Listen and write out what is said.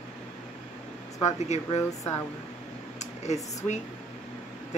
It's about to get real sour. It's sweet.